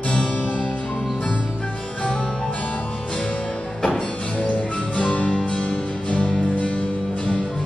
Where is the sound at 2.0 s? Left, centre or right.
Left.